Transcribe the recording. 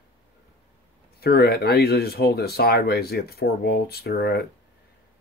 through it, and I usually just hold it sideways to get the four bolts through it.